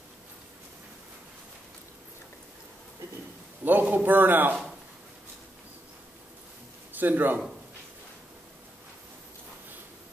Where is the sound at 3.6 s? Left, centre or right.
Right.